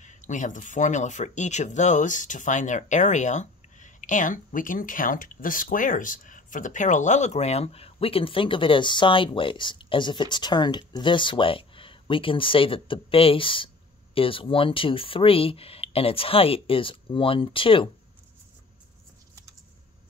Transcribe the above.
We have the formula for each of those to find their area, and we can count the squares. For the parallelogram, we can think of it as sideways, as if it's turned this way. We can say that the base is 1, 2, 3, and its height is 1, 2.